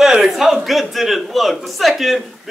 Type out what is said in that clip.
How good did it look? The second.